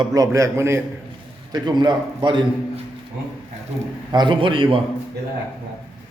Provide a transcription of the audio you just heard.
รอบแรกมื้อนี้จะกลุ่มแล้วบ้าดิน 5 ทุ่ม 5 ทุ่มพอดีบ่ เวลานะ